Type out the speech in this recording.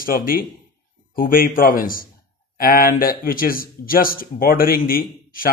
Of the Hubei province, and which is just bordering the